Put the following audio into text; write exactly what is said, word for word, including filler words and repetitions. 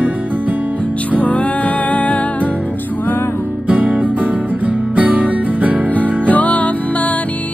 Twirl, twirl. Your money.